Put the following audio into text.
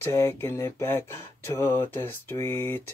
Taking it back to the street.